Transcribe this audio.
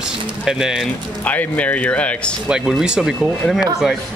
And then I marry your ex, like, would we still be cool? And then we was like,